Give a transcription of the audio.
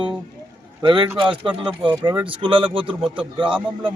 Private hospital, private స్కూళ్ళకు పోతున్నారు మొత్తం గ్రామంలో.